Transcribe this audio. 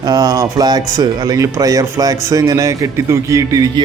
Flags അല്ലെങ്കിൽ prayer flags ഇങ്ങനെ കെട്ടി തൂക്കിയിട്ടിരിക്കുക.